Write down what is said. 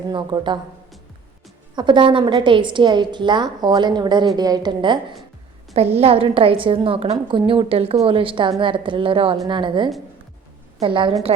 നോക്കൂ കേട്ടോ. അപ്പോൾ ഇതാ നമ്മുടെ ടേസ്റ്റി ആയിട്ടുള്ള ഓലൻ ഇവിടെ റെഡി ആയിട്ടുണ്ട്. അപ്പോൾ എല്ലാവരും ട്രൈ ചെയ്ത് നോക്കണം. കുഞ്ഞു കുട്ടികൾക്ക് പോലും ഇഷ്ടമാവുന്ന തരത്തിലുള്ള ഒരു ഓലനാണിത്. അപ്പോൾ എല്ലാവരും ട്രൈ